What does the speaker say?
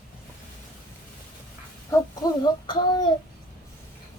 Hokoi, hokoi.